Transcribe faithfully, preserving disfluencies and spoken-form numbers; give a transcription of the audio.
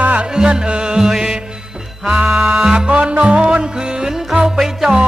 เอื้อนเอ่ย หากก่อนนอนคืนเข้าไปจอ